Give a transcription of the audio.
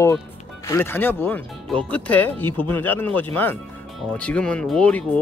원래 단엽은 요 끝에 이 부분을 자르는 거지만 지금은 5월이고.